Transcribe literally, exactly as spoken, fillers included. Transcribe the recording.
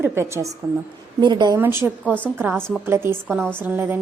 Prepare చేసుకుందాం. మీరు diamond shape కోసం క్రాస్ ముక్కలే తీసుకునే అవసరం లేదండి.